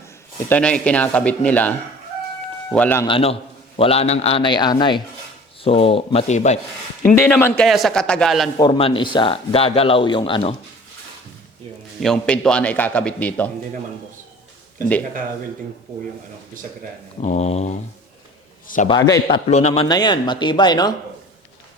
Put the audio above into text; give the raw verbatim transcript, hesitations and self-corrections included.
Ito na yung kinakabit nila. Walang ano, wala nang anay-anay. So, matibay. Hindi naman kaya sa katagalan, Foreman, isa gagalaw yung ano, Yung, yung pintuan na ikakabit dito. Hindi naman, boss. Kasi Hindi. Naka-welding po yung ano, bisagra na. Oh. Sa bagay, tatlo naman na yan. Matibay, no?